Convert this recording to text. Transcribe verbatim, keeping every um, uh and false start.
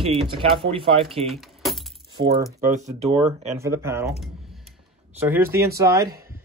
Key. It's a Cat forty-five key for both the door and for the panel. So here's the inside.